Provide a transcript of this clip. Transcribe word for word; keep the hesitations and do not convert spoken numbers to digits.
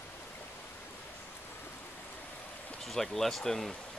This was like less than.